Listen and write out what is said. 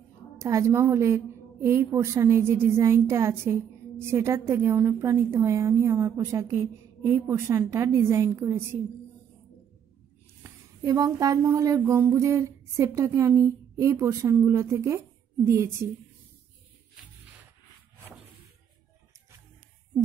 তাজমহলের এই পোর্শনে যে ডিজাইনটা আছে সেটার থেকে অনুপ্রাণিত হয়ে আমি আমার পোশাকের এই পোর্শনটা ডিজাইন করেছি এবং তাজমহলের গম্বুজের শেপটাকে আমি এই পোর্শনগুলো থেকে দিয়েছি।